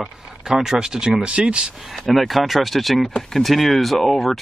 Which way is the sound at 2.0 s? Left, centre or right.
Centre.